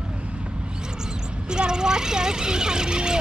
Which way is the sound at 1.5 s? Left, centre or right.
Centre.